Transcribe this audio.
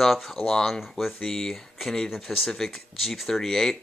Up along with the Canadian Pacific Jeep 38.